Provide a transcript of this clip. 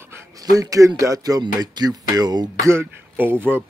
Thinking that'll make you feel good over.